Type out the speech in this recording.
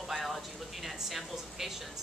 Biology, looking at samples of patients.